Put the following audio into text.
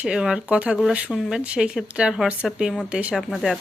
আর কথাগুলো শুনবেন, সেই ক্ষেত্রে আর হোয়াটসঅ্যাপে ইমোতে এসে আপনাদের।